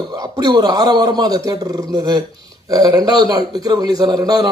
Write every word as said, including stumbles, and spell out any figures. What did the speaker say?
அப்படி ஒரு ஆரவாரமாக அந்த தேட்டர் இருந்தது. ரெண்டாவது நாள் விக்ரம் ரிலீஸ் ஆன ரெண்டாவது நாள்.